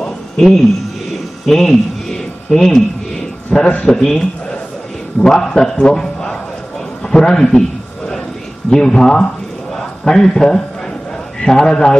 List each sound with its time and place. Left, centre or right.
0.0 s a sound: centre
3.5 s a man's voice: centre
5.8 s a man's voice: centre
8.6 s a man's voice: centre